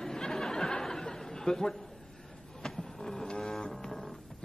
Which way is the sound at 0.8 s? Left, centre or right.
Centre.